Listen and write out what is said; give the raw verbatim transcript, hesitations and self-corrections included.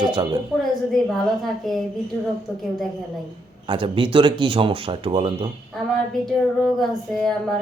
চাবেন? উপরে যদি ভালো থাকে, বিটুর রোগ তো কেউ দেখে নাই। আচ্ছা, ভিতরে কি সমস্যা একটু বলেন তো। আমার পিঠের রোগ আছে, আমার।